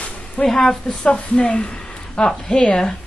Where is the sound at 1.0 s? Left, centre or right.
Left.